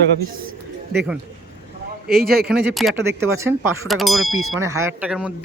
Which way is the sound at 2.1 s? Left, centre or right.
Right.